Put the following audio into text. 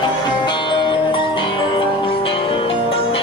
(no speech)